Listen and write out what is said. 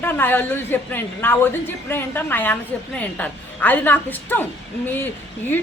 నా అల్లుళ్ళు చెప్పినా వింటారు, నా వదిన చెప్పినా వింటారు, నా అన్న చెప్పినా వింటారు. అది నాకు ఇష్టం. మీ.